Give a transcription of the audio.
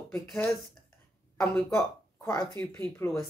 Because, and we've got quite a few people who are